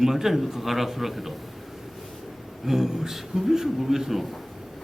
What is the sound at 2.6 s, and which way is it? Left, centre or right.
A man's voice, centre.